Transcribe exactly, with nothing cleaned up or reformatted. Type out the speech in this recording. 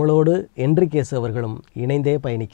நம்மளோடு என்றிகேசு அவர்களும் இணைந்தே பயணிக்கிறார்.